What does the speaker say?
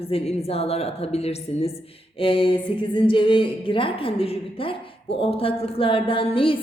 Güzel imzalar atabilirsiniz. 8. eve girerken de Jüpiter bu ortaklıklardan ne